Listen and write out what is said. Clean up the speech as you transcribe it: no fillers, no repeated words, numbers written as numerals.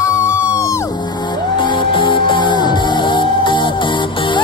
(no speech)